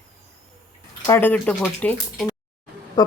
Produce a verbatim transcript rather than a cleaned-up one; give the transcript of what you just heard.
കടുകിട്ട് പൊട്ടി. ഇപ്പോൾ.